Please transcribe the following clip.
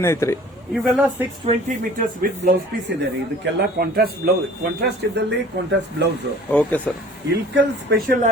ಐತ್ರಿ? ಇವೆಲ್ಲ 620 meters with blouse piece ಇದೆ ರೀ. ಇದಕ್ಕೆಲ್ಲ contrast blouse, contrast ಇದ್ದಲ್ಲಿ contrast blouse. Okay sir. Ilkal special.